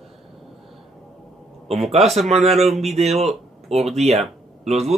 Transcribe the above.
Como cada semana haré un video por día. Los lunes.